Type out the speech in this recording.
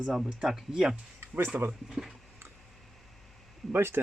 Би. Так, є. Виставили. Бачите?